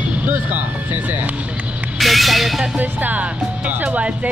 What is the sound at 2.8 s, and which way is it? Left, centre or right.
Music, right.